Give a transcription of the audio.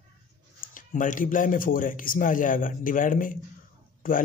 Multiply में 4 है, किस में आ जाएगा, डिवाइड में। 12।